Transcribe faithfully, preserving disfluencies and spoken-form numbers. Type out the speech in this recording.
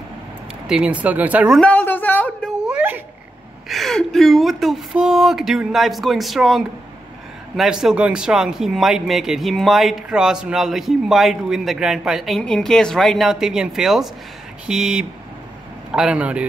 Tavian's still going. Ronaldo's out! No way! Dude, what the fuck? Dude, Knife's going strong. Knife's still going strong. He might make it. He might cross Ronaldo. He might win the grand prize. In, in case right now Tavian fails, he... I don't know, dude.